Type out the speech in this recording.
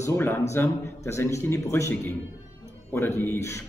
So langsam, dass er nicht in die Brüche ging oder die